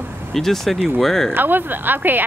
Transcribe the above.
You just said you were. I was, okay,